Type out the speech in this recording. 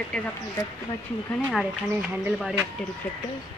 আপনারা দেখতে পাচ্ছেন এখানে। আর এখানে হ্যান্ডেল বারে একটা রিফ্লেক্টর।